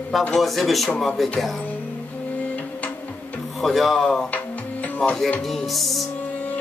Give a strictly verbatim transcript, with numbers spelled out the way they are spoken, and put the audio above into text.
و واضح به شما بگم، خدا مایل نیست.